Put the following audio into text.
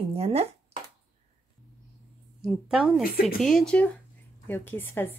Né? Então, nesse vídeo, eu quis fazer.